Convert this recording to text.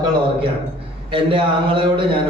ഓർക്കുകയാണ്. എന്റെ ആങ്ങളയോട് ഞാൻ.